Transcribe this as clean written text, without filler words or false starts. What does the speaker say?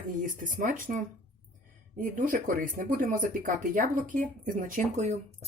І їсти смачно, і дуже корисне. Будемо запікати яблуки з начинкою.